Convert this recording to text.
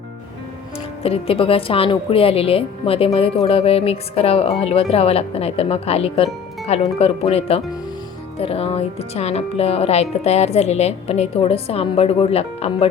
तर इथे बघा छान उकळी आलेली आहे. मध्ये मध्ये थोडा वेळ मिक्स करावं, हलवत राहावं लागतं, नाहीतर मग खालून करपून येतं. तर इथे छान आपलं रायतं तयार झालेलं आहे. पण हे थोडंसं आंबट गोड.